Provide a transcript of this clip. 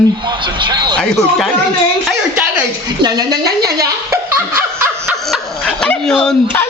Ayo, challenge. Ayo, challenge. Nya, nya, nya, nya, nya, nya. Ano yun?